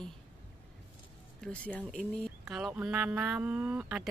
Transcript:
Terus yang ini kalau menanam ada.